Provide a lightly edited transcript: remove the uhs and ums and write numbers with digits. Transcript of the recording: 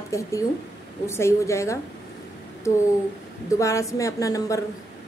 कहती हूँ वो सही हो जाएगा। तो दोबारा से मैं अपना नंबर।